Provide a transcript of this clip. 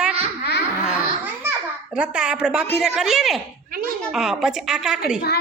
હા, રતા આપણે બાફીને કરીએ ને. હા, પછી આ કાકડી.